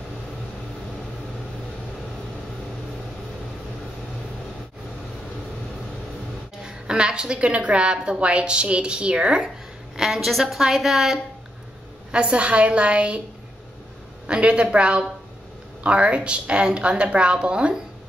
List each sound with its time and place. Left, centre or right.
6.6 s a woman's voice: centre
9.9 s a woman's voice: centre
12.1 s a woman's voice: right
14.2 s a woman's voice: right